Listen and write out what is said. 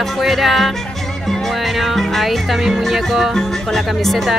Afuera. Bueno, ahí está mi muñeco con la camiseta.